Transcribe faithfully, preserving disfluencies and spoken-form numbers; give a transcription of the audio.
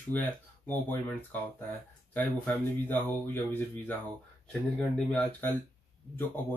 Issue है वो appointments का होता है, चाहे वो फैमिली वीज़ा हो या विजिट वीज़ा हो। शेंजन कंट्री में आजकल जो।